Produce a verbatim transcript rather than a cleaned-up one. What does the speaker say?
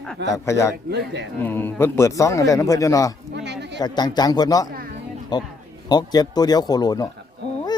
จากพยัคฆ์อืมเพิ่นเปิดซองกันได้น้ำเพิ่นอยู่เนาะ กะจังๆเพิ่นเนาะ หกหกเจ็ดตัวเดียวโคโลเนาะโอ้ย